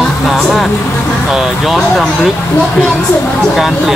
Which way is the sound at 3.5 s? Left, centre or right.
Centre.